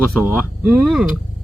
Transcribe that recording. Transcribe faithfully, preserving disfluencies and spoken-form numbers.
กส อืม